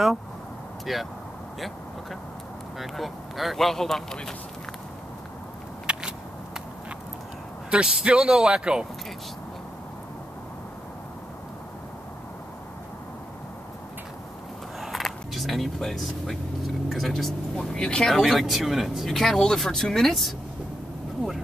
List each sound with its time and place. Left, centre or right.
0.9 s speech: centre
2.8 s speech: centre
5.9 s a sound: centre
7.7 s speech: centre
14.8 s speech: centre
18.1 s speech: centre